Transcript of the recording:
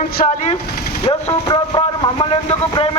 ప్రేమించాలి? యేసు ప్రభు వారు మమ్మల్ని ఎందుకు ప్రేమించాలి?